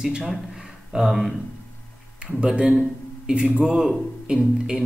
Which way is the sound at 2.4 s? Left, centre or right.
Centre.